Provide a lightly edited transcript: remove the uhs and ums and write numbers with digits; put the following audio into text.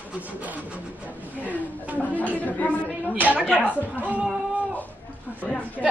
Ja, der kommer.